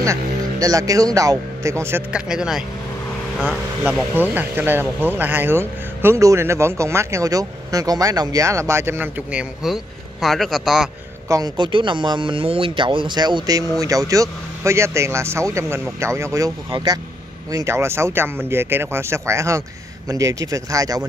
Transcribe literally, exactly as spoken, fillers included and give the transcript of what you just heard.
Nè, đây là cái hướng đầu thì con sẽ cắt ngay chỗ này. Đó, là một hướng nè, trong đây là một hướng, là hai hướng. Hướng đuôi này nó vẫn còn mắc nha cô chú, nên con bán đồng giá là ba trăm năm mươi ngàn một hướng, hoa rất là to. Còn cô chú nào mà mình mua nguyên chậu thì con sẽ ưu tiên mua nguyên chậu trước với giá tiền là sáu trăm nghìn một chậu nha cô chú, khỏi cắt. Nguyên chậu là sáu trăm, mình về cây nó sẽ khỏe hơn. Mình về chỉ việc thay chậu mình.